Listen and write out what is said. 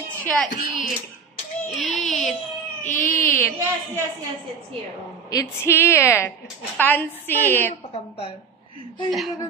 Siya, eat. Eat. Eat. Yes, it's here. Oh. It's here. Pansit. Pakanta. Ay,